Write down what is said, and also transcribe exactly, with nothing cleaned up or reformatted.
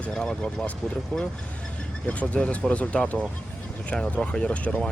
Зіграла два два з Кудрівкою. Якщо дивитись по результату, звичайно, трохи є розчарування.